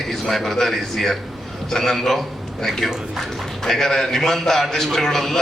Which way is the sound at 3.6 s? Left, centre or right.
Centre.